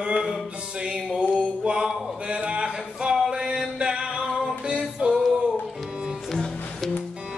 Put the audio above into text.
Up the same old wall that I have fallen down before.